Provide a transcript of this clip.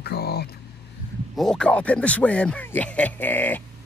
Carp. More carp in the swim. Yeah.